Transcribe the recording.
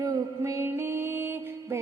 Rukmini.